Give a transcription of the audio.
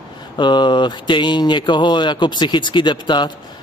Chtějí někoho jako psychicky deptat.